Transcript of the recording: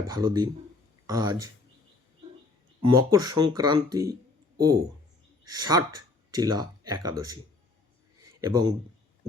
ভালো দিন। আজ মকর সংক্রান্তি ও ষটতিলা একাদশী এবং।